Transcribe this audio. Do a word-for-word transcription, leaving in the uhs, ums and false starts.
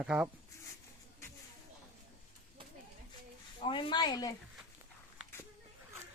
ครับ เอาให้ไหม้เลย